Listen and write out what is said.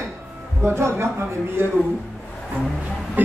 Gɔjɔ ga kpan mɛ mi yɛ lo.